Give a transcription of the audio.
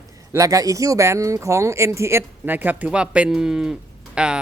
แล้วก็ EQ แบรนด์ของ NTS นะครับถือว่าเป็น